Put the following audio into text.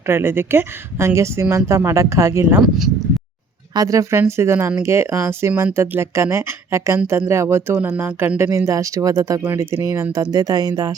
ಹೇಳಿದ್ದಕ್ಕೆ ನನಗೆ ಸೀಮಂತ ಮಾಡೋಕ್ಕಾಗಿಲ್ಲ. ಆದರೆ ಫ್ರೆಂಡ್ಸ್, ಇದು ನನಗೆ ಸೀಮಂತದ ಲೆಕ್ಕನೇ. ಯಾಕಂತಂದರೆ ಅವತ್ತು ನನ್ನ ಗಂಡನಿಂದ ಆಶೀರ್ವಾದ ತಗೊಂಡಿದ್ದೀನಿ, ನನ್ನ ತಂದೆ ತಾಯಿಯಿಂದ.